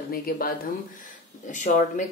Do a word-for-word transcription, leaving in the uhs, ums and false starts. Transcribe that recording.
करने के बाद हम शॉर्ट में।